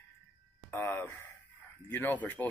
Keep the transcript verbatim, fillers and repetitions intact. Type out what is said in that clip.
Uh, you know, they're supposed